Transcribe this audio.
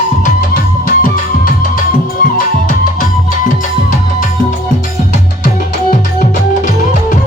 (no speech)